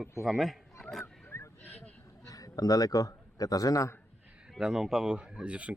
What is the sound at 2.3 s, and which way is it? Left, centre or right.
A man's voice, left.